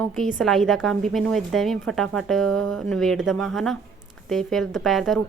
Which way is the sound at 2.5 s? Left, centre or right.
Right.